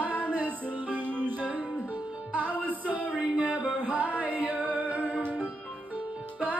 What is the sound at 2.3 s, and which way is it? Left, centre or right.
Music, right.